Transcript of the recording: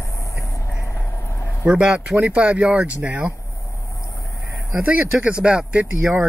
We're about 25 yards now. I think it took us about 50 yards.